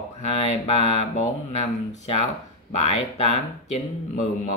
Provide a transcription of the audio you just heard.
2, 3, 4, 5, 6, 7, 8, 9, 11.